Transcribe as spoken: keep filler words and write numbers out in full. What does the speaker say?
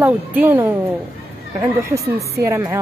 والدين وعنده حسن السيرة مع.